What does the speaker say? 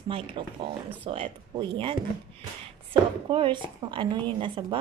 Microphone. So, eto po yan. So, of course, kung ano yung nasa box.